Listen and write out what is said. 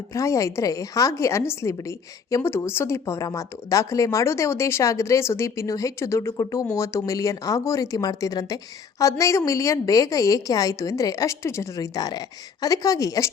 ಅಭಿಪ್ರಾಯ ಇದ್ದರೆ ಹಾಗೆ ಅನ್ನಿಸ್ಲಿ ಬಿಡಿ ಎಂಬುದು ಸುದೀಪ್ ಅವರ ಮಾತು. ದಾಖಲೆ ಮಾಡೋದೇ ಉದ್ದೇಶ ಆಗಿದ್ರೆ ಸುದೀಪ್ ಇನ್ನೂ ಹೆಚ್ಚು ದುಡ್ಡು ಕೊಟ್ಟು 30 ಮಿಲಿಯನ್ ಆಗೋ ರೀತಿ ಮಾಡ್ತಿದ್ರಂತೆ. 15 ಮಿಲಿಯನ್ ಬೇಗ ಏಕೆ ಆಯಿತು ಎಂದರೆ ಅಷ್ಟು ಜನರು ಇದ್ದಾರೆ, ಅದಕ್ಕಾಗಿ ಅಷ್ಟು.